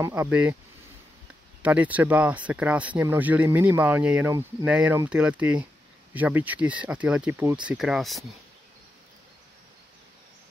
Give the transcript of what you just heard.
Aby tady třeba se krásně množily minimálně nejenom tyhle ty žabičky a tyhle ty pulci krásní.